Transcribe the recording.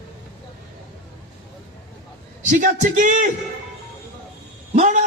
শিখাচ্ছে কি? মাওলানা।